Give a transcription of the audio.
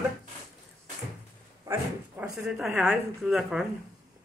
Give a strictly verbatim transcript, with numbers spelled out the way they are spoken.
Quase, quase sessenta reais o quilo da carne.